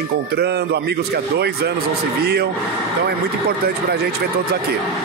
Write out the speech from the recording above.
Encontrando, amigos que há 2 anos não se viam. Então é muito importante para a gente ver todos aqui.